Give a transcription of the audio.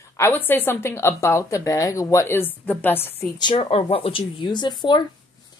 I would say something about the bag. What is the best feature, or what would you use it for?